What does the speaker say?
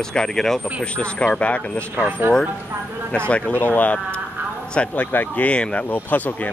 This guy to get out, they'll push this car back and this car forward. And it's like a little, it's like that game, that little puzzle game.